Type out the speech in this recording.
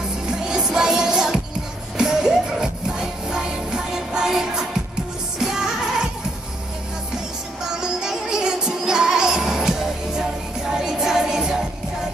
That's why you're looking at me. Flying, flying, flying, flying up through the sky. In my spaceship, I'm an alien tonight. Dirty, dirty, dirty, dirty, dirty, dirty.